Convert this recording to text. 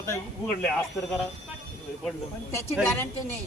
आता उघडले आज तर जरा पडलं. पण त्याची गॅरंटी नाही.